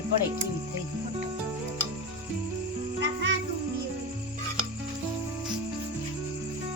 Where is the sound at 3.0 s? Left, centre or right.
Right.